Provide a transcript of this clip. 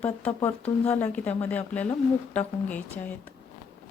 पत्ता परतून झाला की त्यामध्ये आपल्याला मूग टाकून घ्यायचे आहेत.